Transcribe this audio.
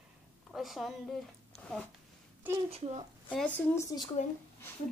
Og sådan lidt. Ja, din tur. Og jeg synes, det skulle vente.